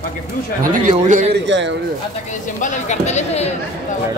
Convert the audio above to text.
Abrilo, boludo, ¿qué querés que haga, boludo? Hasta que desembala el cartel ese.